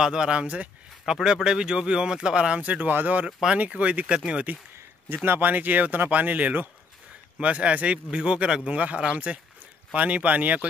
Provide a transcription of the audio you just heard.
दो आराम से, कपड़े वपड़े भी जो भी हो मतलब आराम से डुबा दो, और पानी की कोई दिक्कत नहीं होती, जितना पानी चाहिए उतना पानी ले लो। बस ऐसे ही भिगो के रख दूँगा आराम से, पानी पानी है, कोई।